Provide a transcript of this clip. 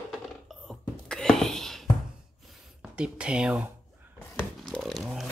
Ok, tiếp theo bộ.